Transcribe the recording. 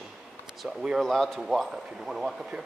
So we are allowed to walk up here. Do you want to walk up here?